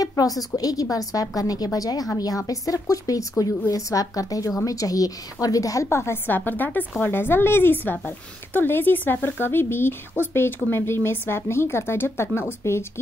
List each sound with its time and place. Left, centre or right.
0.0 s a woman's voice: left